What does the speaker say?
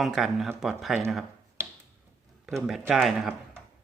ป้องกันนะครับ ปลอดภัยนะครับ เพิ่มแบตได้นะครับ